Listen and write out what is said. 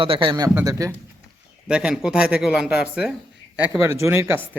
দেখাই আমি আপনাদেরকে। দেখেন কোথায় থেকে উলানটা আসছে, একেবারে জনির কাছ থেকে।